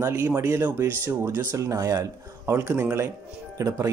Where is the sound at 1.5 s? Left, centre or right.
Right.